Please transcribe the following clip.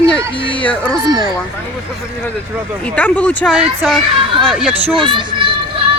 І розмова. І там, виходить, якщо